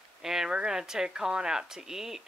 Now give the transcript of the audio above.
And we're going to take Colin out to eat.